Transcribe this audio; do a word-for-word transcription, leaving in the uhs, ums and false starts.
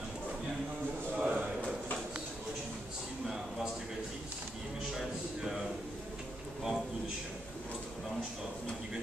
Уровне, это будет очень сильно вас тяготить и мешать вам в будущем. Просто потому что, ну, негатив.